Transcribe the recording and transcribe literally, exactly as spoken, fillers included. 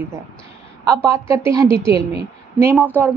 है। अब बात करते हैं डिटेल में। Name of the.